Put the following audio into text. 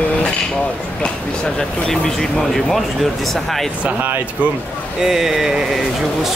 Bon, je passe message à tous les musulmans du monde, je leur dis صحة عيدكم. صحة عيدكم. Et je vous